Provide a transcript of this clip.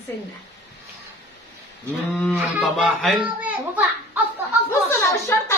سنة. طعمها حلو. بص أنا قشرت.